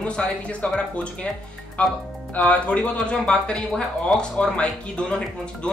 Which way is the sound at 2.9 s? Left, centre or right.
Centre.